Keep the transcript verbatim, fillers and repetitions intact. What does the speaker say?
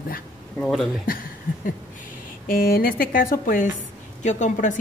Órale. En este caso, pues yo compro así.